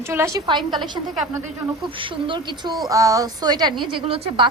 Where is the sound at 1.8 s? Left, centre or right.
Centre.